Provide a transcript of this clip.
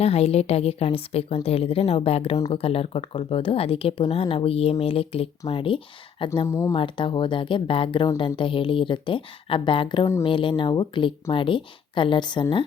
Highlight ಆಗಿ ಕಾಣಿಸ್ಬೇಕು ಅಂತ ಹೇಳಿದರೆ ನಾವು ಬ್ಯಾಕ್ಗ್ರೌಂಡ್ಗೂ ಕಲರ್ ಕೊಟ್ಕೊಳ್ಬೋದು. ಅದಕ್ಕೆ ಪುನಃ ನಾವು ಎ ಮೇಲೆ ಕ್ಲಿಕ್ ಮಾಡಿ ಅದನ್ನ ಮೂವ್ ಮಾಡ್ತಾ ಹೋದಾಗೆ ಬ್ಯಾಕ್ಗ್ರೌಂಡ್ ಅಂತ ಹೇಳಿ ಇರುತ್ತೆ. ಆ ಬ್ಯಾಕ್ಗ್ರೌಂಡ್ ಮೇಲೆ ನಾವು ಕ್ಲಿಕ್ ಮಾಡಿ ಕಲರ್ಸನ್ನು.